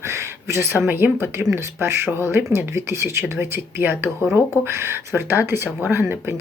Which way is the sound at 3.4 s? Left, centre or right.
Right.